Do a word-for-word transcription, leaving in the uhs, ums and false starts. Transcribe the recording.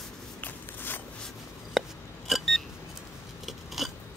(no speech)